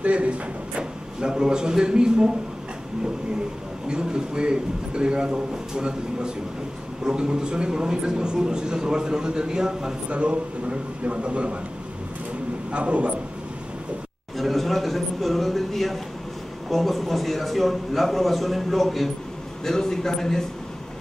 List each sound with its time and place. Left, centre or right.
0.0 s a man's voice: right
1.2 s a man's voice: centre
3.9 s a man's voice: right
10.0 s a man's voice: right
12.7 s a man's voice: right
14.3 s a man's voice: centre